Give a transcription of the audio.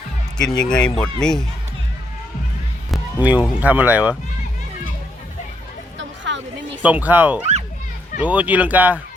กินยังไงหมดนี่ มิวทำอะไรวะ ต้มข้าวแบบไม่มี ต้มข้าวดูจีลังกา